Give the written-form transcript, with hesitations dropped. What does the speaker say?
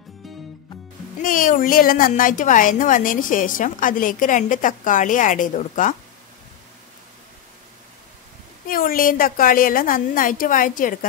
ഇനി ഈ ഉള്ളിയെല്ലാം നന്നായിട്ട് വഴന്ന് വന്നതിന് ശേഷം അതിലേക്ക് 2 തക്കാളി ആഡ് ചെയ്ത് കൊടുക്കുക. ഈ ഉള്ളിയും തക്കാളിയെല്ലാം നന്നായിട്ട് വഴറ്റിയെടുക്കുക.